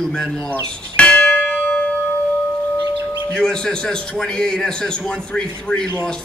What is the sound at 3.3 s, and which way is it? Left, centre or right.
A man's voice, centre.